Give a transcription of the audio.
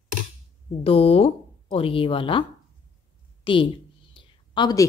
2 और ये वाला 3। अब देखिए।